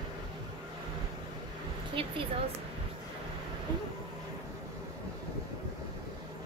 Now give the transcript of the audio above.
Can't see those.